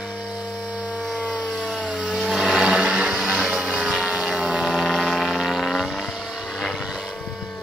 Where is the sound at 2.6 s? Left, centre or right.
Centre.